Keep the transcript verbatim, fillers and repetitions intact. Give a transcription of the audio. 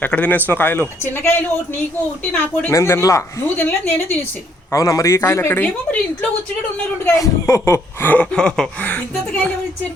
ఎక్కడ తినేస్తున్నావు కాయలు? చిన్న కాయలు ఒకటి నీకు, ఒకటి నాకు ఒకటి. నేను తినలా. నువ్వు తినలేదు, నేనే తినేసాను. అవునా? మరి ఈ కాయలు ఎక్కడి? ఏమో మరి, ఇంట్లో వచ్చేటట్టు ఉన్నాయి రెండు కాయలు. ఇంత కాయలు ఎవరు ఇచ్చారు?